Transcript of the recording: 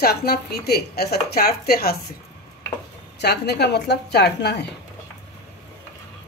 चाकना पीते, ऐसा चाटते हाथ से। चाकने का मतलब चाटना है।